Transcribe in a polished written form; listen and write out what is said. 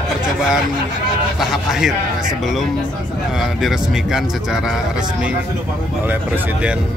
Percobaan tahap akhir ya, sebelum diresmikan secara resmi oleh Presiden.